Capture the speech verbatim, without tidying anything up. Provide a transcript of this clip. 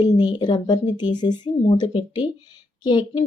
రబ్బర్ని తీసేసి మూత పెట్టి కేక్ని.